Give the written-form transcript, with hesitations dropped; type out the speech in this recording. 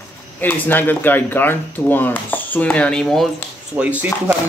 It is not that gargantuan swimming animal, so I seem to have